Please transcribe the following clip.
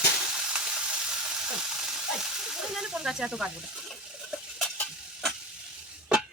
কোন গাছে এত গাছ।